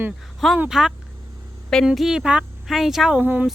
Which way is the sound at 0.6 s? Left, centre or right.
Centre.